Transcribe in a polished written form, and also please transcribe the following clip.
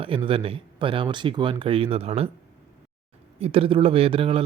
എന്ന് തന്നെ പരാമർശിക്കുവാൻ കഴിയുന്നതാണ്. ഇത്തരത്തിലുള്ള വേദനകൾ.